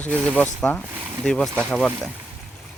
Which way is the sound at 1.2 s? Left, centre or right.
Centre.